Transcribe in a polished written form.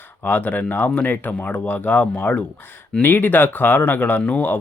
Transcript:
ಆದರೆ ನಾಮಿನೇಟ್ ಮಾಡುವಾಗ ಮಾಳು ನೀಡಿದ ಕಾರಣಗಳನ್ನು.